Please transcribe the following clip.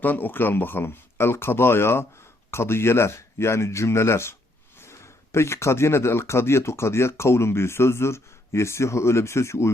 Okuyalım bakalım. El kadaya, kadiyeler yani cümleler. Peki kadiye nedir? El kadiyetu kadiye kavlun bir sözdür. Yesihu öyle bir söz ki.